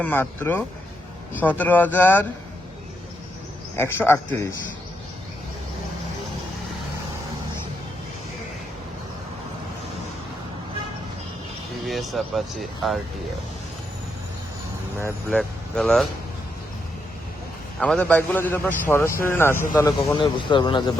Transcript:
মাত্র 17,138। TVS Apache RTR, matte black colour. আমাদের বাইকগুলো যদি আপনার সরাসরি না আসে, তাহলে কখনোই বুঝতে পারবেন না যে।